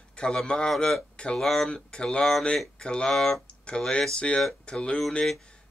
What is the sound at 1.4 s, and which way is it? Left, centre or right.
Speech, centre.